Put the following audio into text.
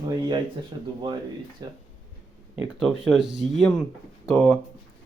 Ну і яйця ще доварюються. Як то все з'їм, то.